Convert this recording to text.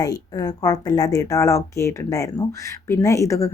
കുഴപ്പമില്ലാതെ കേട്ടോ, ആൾ ഓക്കെ ആയിട്ടുണ്ടായിരുന്നു. പിന്നെ ഇതൊക്കെ.